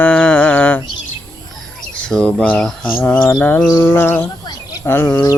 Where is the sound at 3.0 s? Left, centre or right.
Centre.